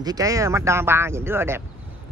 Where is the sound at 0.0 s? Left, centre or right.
Centre.